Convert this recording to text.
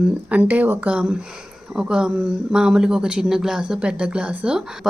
అంటే ఒక మామూలుగా ఒక చిన్న గ్లాసు, పెద్ద గ్లాసు.